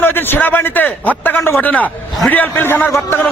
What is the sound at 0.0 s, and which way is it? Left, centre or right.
A man's voice, left.